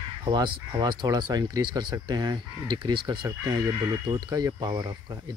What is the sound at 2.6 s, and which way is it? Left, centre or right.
Speech, right.